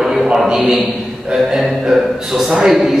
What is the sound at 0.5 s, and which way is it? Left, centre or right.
Speech, centre.